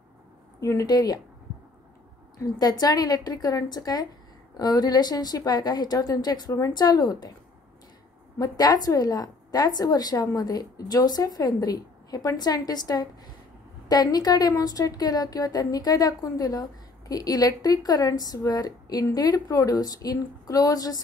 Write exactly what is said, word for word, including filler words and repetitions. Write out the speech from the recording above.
Unit area. त्याचं आणि electric करंटचं काय रिलेशनशिप आहे का, ह्याच्यावर त्यांचे एक्सपेरिमेंट चालू होते. मग त्याच वेळेला, त्याच वर्षामध्ये जोसेफ हेनरी हे पण सायंटिस्ट आहेत, त्यांनी काय डेमॉन्स्ट्रेट केलं किंवा त्यांनी काय दाखवून दिलं की electric currents were indeed produced in closed.